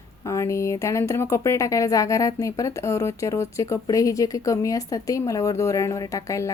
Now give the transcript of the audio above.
आणि त्यानंतर मग कपडे टाकायला जागा राहत नाही परत. रोजच्या रोजचे कपडेही जे काही कमी असतात ते मला वर दोऱ्यांवर टाकायला.